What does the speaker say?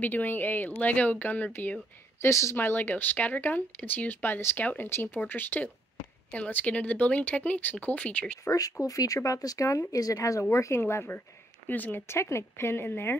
Be doing a Lego gun review. This is my Lego Scattergun. It's used by the Scout in Team Fortress 2. And let's get into the building techniques and cool features. First cool feature about this gun is it has a working lever. Using a Technic pin in there.